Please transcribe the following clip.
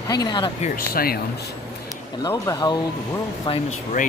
Hanging out up here at Sam's, and lo and behold, the world famous